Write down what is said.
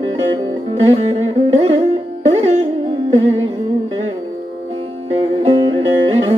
(no speech)